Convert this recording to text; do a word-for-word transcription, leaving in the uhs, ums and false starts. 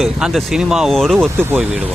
அந்த சினிமாவோடு ஒத்து போய்விடுவோம்.